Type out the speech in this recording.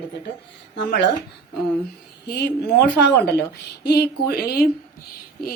എടുത്തിട്ട് നമ്മൾ ഈ മോൾ ഭാഗം ഉണ്ടല്ലോ, ഈ